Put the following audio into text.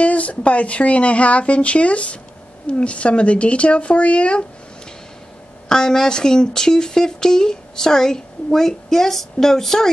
By 3.5 inches. Some of the detail for you. I'm asking 250. Sorry, wait, yes, no, sorry.